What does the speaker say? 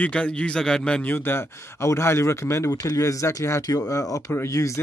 User guide manual that I would highly recommend. It will tell you exactly how to use this.